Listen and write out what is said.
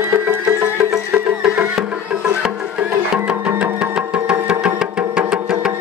(no speech)